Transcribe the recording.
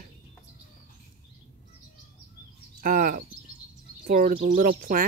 For the little plant.